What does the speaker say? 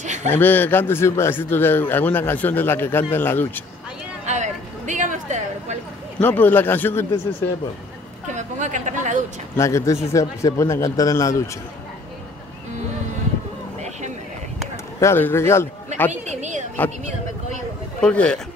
En vez de cántese un pedacito de alguna canción de la que canta en la ducha. A ver, dígame usted, a ver, ¿cuál? No, pero la canción que usted se sepa. Que me ponga a cantar en la ducha. La que usted se pone a cantar en la ducha. Déjeme ver. Claro, regalo. Me intimido, me intimido, me cohibo, me cohibo. ¿Por qué?